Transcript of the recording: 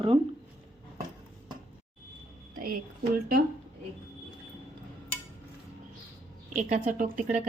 करून तर एक उलट, एक एकाचं टोक तिकडे.